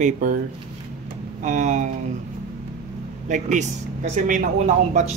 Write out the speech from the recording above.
Paper like this. Kasi may nauna akong batch.